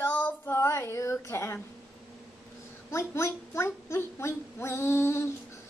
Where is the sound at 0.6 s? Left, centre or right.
Left.